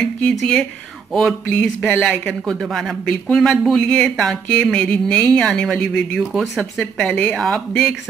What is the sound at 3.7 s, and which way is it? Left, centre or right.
Speech, centre.